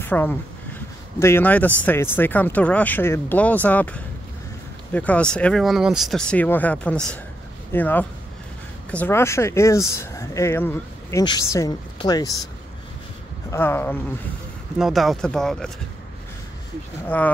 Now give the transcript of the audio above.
From the United States. They come to Russia, it blows up because everyone wants to see what happens, you know, because Russia is an interesting place, no doubt about it.